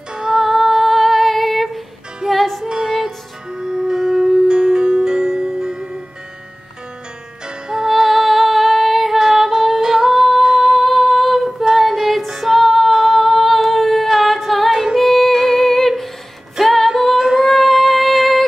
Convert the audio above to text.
Five, yes, it's true. I have a love and it's all that I need. Then.